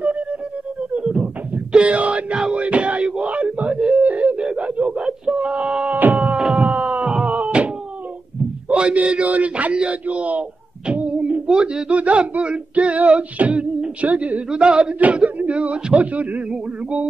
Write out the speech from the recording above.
뛰어나오네. 아이고 할머니 내가 속았어. 어미를 살려줘. 공고지도 잡을게요. 신세계로 나를 저들며 젖을 물고.